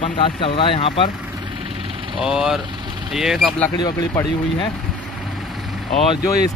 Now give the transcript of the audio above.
काज चल रहा है यहाँ पर, और ये सब लकड़ी वकड़ी पड़ी हुई है। और जो इस